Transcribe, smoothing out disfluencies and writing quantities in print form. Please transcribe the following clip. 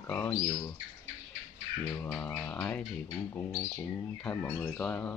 Có nhiều ấy thì cũng thấy mọi người có.